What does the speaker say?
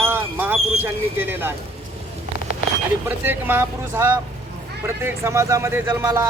महापुरुषांनी केलेला आहे आणि प्रत्येक महापुरुष हा प्रत्येक समाजामध्ये जन्माला.